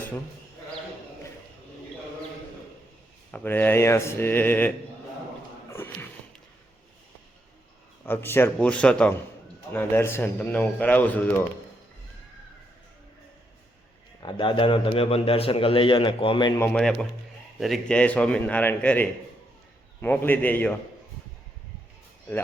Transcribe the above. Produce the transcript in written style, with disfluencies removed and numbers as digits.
આપણે અહીંયા છે અક્ષર પુરુષોત્તમ ના દર્શન તમને હું કરાવું છું. જો આ દાદાનો તમે પણ દર્શન કરી લેજો અને કોમેન્ટમાં મને પણ જરીક જય સ્વામિનારાયણ કરી મોકલી દેજો. એટલે.